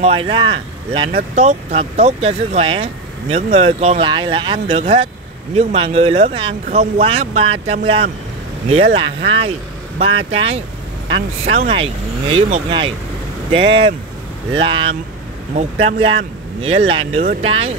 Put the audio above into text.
Ngoài ra là nó tốt, thật tốt cho sức khỏe. Những người còn lại là ăn được hết, nhưng mà người lớn ăn không quá 300 gram, nghĩa là 2-3 trái, ăn 6 ngày, nghỉ 1 ngày. Trẻ em là 100 gram, nghĩa là nửa trái.